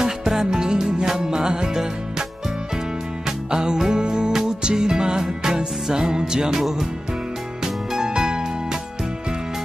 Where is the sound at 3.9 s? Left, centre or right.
Right.